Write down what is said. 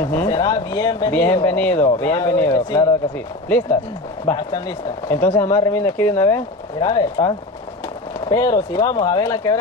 Será bienvenido. Bienvenido, bienvenido, claro que sí. ¿Listas? Va. Ya están listas. Entonces amarre aquí de una vez. Mira, ve. Ah. Pero si vamos a ver la quebrada.